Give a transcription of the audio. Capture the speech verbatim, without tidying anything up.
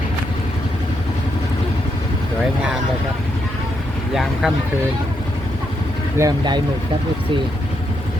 สวยงามเลยครับ ยามค่ำคืน เริ่มไดหมึกครับ FC.